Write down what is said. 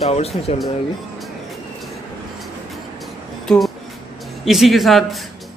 Hours में चल रहा है अभी। तो इसी के साथ।